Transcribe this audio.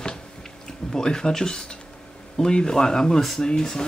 But if I just leave it like that, I'm going to sneeze.